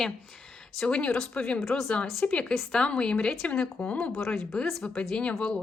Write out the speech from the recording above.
Сьогодні розповім про засіб, який став моїм рятівником у боротьбі з випадінням волосся.